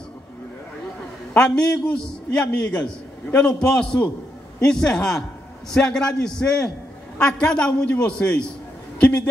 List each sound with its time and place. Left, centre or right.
1.4 s a man's voice: centre